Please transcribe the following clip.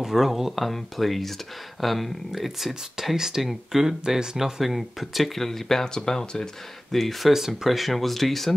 Overall, I'm pleased. It's tasting good. There's nothing particularly bad about it. The first impression was decent.